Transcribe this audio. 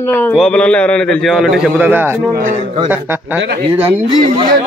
గోపులంలో ఎవరైనా తెలిసిన వాళ్ళు ఉంటే చెబుతుందా?